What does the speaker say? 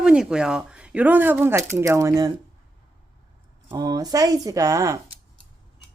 화분이고요. 이런 화분 같은 경우는 사이즈가